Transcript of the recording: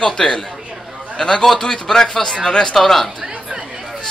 Hotel and I go to eat breakfast in a restaurant.